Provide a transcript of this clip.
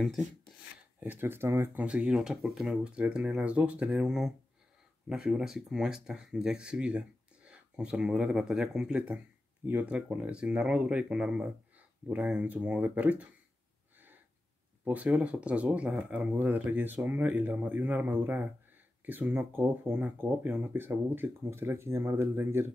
Estoy tratando de conseguir otra porque me gustaría tener las dos, tener una figura así como esta, ya exhibida, con su armadura de batalla completa, y otra con el sin armadura y con armadura en su modo de perrito. Poseo las otras dos, la armadura de Rey Sombra y una armadura que es un knock-off o una copia, una pieza bootleg, como usted la quiere llamar, del Ranger.